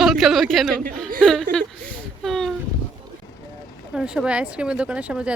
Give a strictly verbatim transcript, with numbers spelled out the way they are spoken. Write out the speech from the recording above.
বল খেলবো কেন? সবাই আইসক্রিমের দোকানের সামনে।